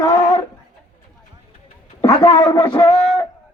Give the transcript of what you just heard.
ঢাকায় বসে।